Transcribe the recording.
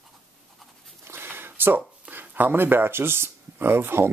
So, how many batches of homemade